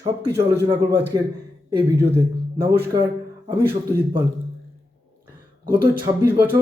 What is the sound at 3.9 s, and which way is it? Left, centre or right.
Speech, centre.